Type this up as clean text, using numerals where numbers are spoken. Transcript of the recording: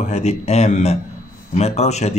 هذه M، وما يقراوش هذه.